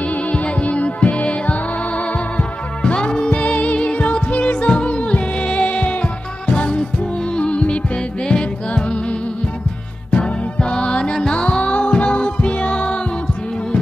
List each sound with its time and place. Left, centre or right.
0.3 s music: left
2.8 s music: left
3.3 s music: left
10.1 s music: left